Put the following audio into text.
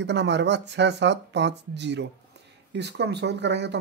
कितना हमारे पास 6750। इसको हम सोल्व करेंगे तो।